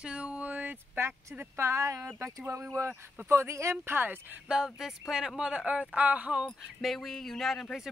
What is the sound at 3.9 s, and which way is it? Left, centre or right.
Speech, right.